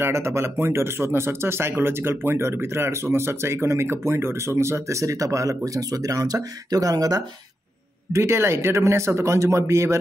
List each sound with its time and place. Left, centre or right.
0.0 s speech: right
8.1 s speech: right